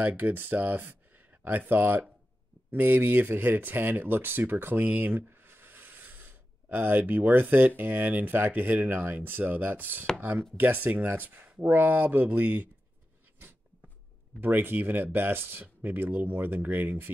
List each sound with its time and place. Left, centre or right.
0.2 s speech: right
14.4 s speech: right